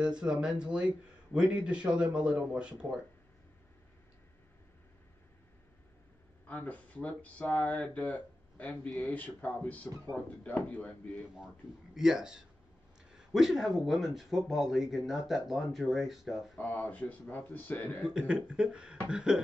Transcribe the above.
This is a men's league. We need to show them a little more support. On the flip side, the NBA should probably support the WNBA more too. Yes. We should have a women's football league and not that lingerie stuff. Oh, I was just about to say that.